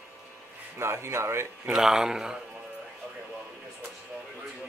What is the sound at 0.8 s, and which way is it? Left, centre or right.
Speech, right.